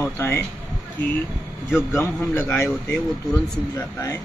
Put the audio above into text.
होता है कि जो गम हम लगाए होते हैं वो तुरंत सूख जाता है।